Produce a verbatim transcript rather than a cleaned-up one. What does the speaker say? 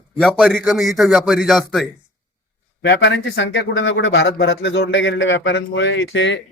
व्यापारी कमी, इथं व्यापारी जास्त आहे. व्यापाऱ्यांची संख्या कुठे ना कुठे भारतभरातले जोडले गेलेल्या व्यापाऱ्यांमुळे इथे.